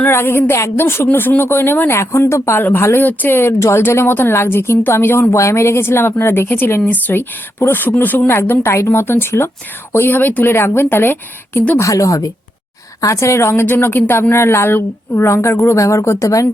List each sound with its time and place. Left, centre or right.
0.0 s a woman's voice: left
11.8 s a woman's voice: left